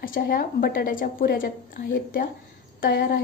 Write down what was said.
अशा ह्या बटाट्याच्या पुऱ्या ज्या आहेत त्या तयार आहेत.